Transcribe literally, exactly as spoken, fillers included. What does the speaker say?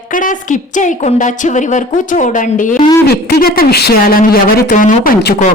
ఎక్కడా స్కిప్ చేయకుండా చివరి వరకు చూడండి. మీ వ్యక్తిగత విషయాలను ఎవరితోనూ పంచుకో.